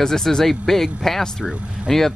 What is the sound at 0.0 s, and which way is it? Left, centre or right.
Speech, centre.